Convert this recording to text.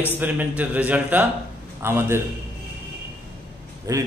এক্সপেরিমেন্টের রেজাল্টটা আমাদের।